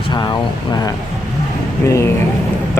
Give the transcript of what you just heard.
เช้านะฮะ นี่